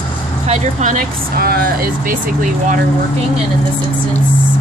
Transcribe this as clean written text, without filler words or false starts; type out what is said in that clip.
Hydroponics is basically water working, and in this instance,